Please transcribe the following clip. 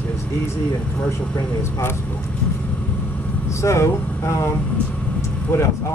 As easy and commercial friendly as possible. So, what else?